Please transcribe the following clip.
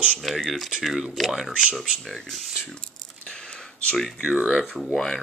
Negative 2, the y-intercept's negative 2. So you go after y.